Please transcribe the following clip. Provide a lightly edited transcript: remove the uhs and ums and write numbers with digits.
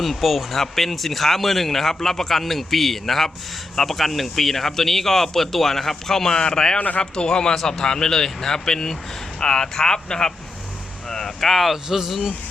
Pro นะครับเป็นสินค้ามือหนึ่งนะครับ รับประกัน 1 ปีนะครับ รับประกัน 1 ปีนะครับ ตัวนี้ก็เปิดตัวนะครับเข้ามาแล้วนะครับ โทรเข้ามาสอบถามได้เลยนะครับ เป็น tarp นะครับ9